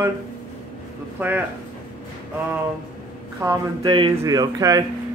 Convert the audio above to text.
The plant, common daisy, okay?